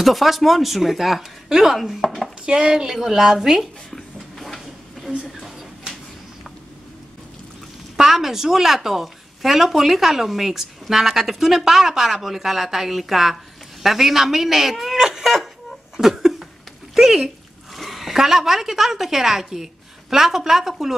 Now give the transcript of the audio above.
Το φας μόνη σου μετά. Λοιπόν, και λίγο λάδι. Πάμε, ζούλα το. Θέλω πολύ καλό μίξ. Να ανακατευτούν πάρα πάρα πολύ καλά τα υλικά. Δηλαδή να μην είναι... Τι! Καλά, βάλε και το άλλο το χεράκι. Πλάθο, πλάθο, κουλουράκι.